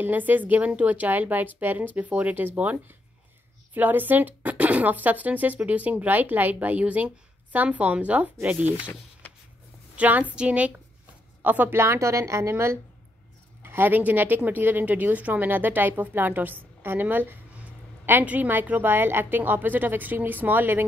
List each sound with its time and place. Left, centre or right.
0.0 s a woman's voice: right
9.9 s a woman's voice: right
11.4 s a woman's voice: right
11.7 s speech: right
13.6 s a woman's voice: right
16.8 s a sound: right
18.2 s a woman's voice: right